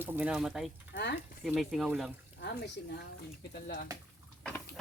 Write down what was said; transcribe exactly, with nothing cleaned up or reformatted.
Pag minamatay. Ha? Kasi may singaw lang. Ah, may singaw. Pitan lang.